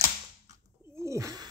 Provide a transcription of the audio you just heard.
Oof.